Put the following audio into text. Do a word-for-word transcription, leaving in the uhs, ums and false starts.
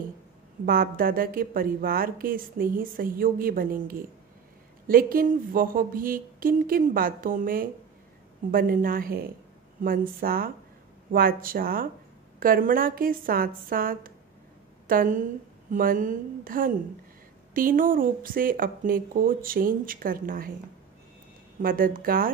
बाप दादा के परिवार के स्नेही सहयोगी बनेंगे, लेकिन वह भी किन किन बातों में बनना है? मनसा, वाचा, कर्मणा के साथ साथ तन, मन, धन तीनों रूप से अपने को चेंज करना है। मददगार।